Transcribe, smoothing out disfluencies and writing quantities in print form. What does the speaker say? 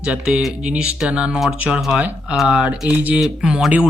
যাতে জিনিসটা না নড়চড় হয়। আর এই যে মডিউল।